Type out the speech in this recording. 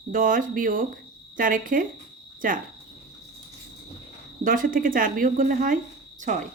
10 বিয়োগ 4 একে 4, 10-এর থেকে 4 বিয়োগ করলে হয় 6।